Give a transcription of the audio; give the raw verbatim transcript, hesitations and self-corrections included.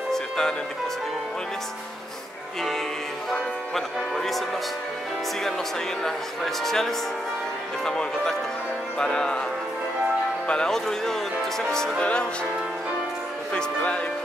Si están en dispositivos móviles. Y bueno, revísennos, síganos ahí en las redes sociales. Estamos en contacto para, para otro video en trescientos sesenta grados, un Facebook Live.